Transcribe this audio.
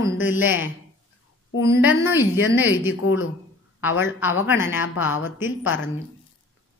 ഉണ്ട് അല്ലേ? ഉണ്ടെന്നോ ഇല്ലെന്നോ എഴുതിക്കോളൂ, അവൾ അവഗണനാഭാവത്തിൽ പറഞ്ഞു.